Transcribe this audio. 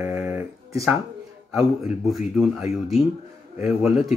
9 أو البوفيدون أيودين، والتي